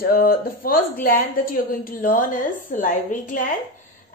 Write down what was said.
The first gland that you are going to learn is salivary gland.